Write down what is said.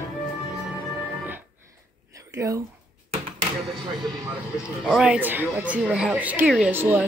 There we go. Alright, let's see how scary this was.